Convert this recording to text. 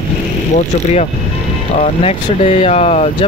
बहुत शुक्रिया। Next day या जब।